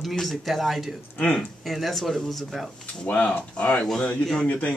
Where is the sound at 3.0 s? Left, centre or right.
Left.